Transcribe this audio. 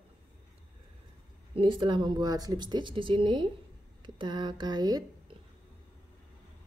Ini setelah membuat slip stitch di sini, kita kait.